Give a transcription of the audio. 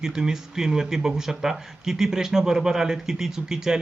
की तुम्ही स्क्रीनवरती बघू शकता किती प्रश्न बरोबर आलेत, किती चुकीचे आले.